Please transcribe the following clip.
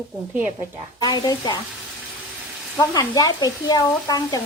กรุงเทพฯ อะจ้ะ ได้เด้อจ้ะ ว่างหั้นยายไปเที่ยวต่างจัง